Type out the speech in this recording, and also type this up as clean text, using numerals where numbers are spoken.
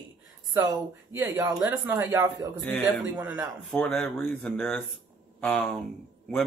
So, yeah, y'all, let us know how y'all feel, because we definitely want to know. For that reason, there's women.